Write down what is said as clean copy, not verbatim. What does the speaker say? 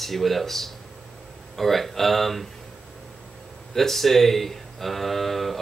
See what else. All right. Let's say.